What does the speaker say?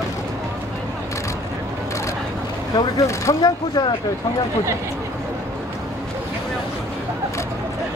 자, 우리 그럼 청양포즈 하나 할까요? 청양포즈.